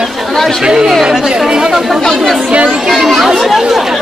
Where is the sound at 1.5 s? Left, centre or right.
Right.